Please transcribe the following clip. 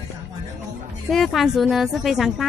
这个番薯呢是非常大。